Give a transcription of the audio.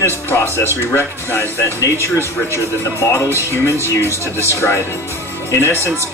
This process, we recognize that nature is richer than the models humans use to describe it. In essence,